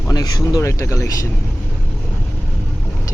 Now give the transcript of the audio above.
অনেক সুন্দর একটা কালেকশন।